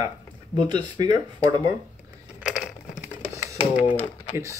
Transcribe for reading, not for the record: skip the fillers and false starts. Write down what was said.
Bluetooth speaker, portable. So it's